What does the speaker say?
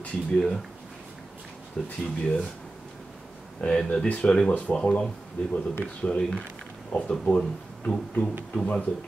Tibia, the tibia, and this swelling was for how long? There was a big swelling of the bone, 2 months.